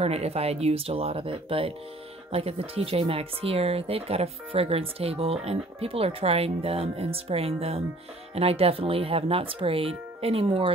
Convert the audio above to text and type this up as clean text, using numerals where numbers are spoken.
It if I had used a lot of it, but like at the TJMaxx here, they've got a fragrance table and people are trying them and spraying them, and I definitely have not sprayed any more.